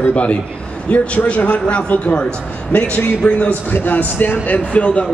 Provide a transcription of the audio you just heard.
Everybody, your treasure hunt raffle cards. Make sure you bring those stamped and filled out.